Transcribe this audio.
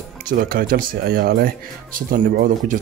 Sidoo kale Chelsea ayaa leh 30 dhibcood oo ku jirta.